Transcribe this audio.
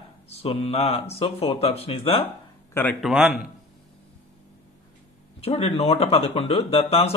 0. So fourth option is the correct one. చూడండి 111 దత్తాంశ.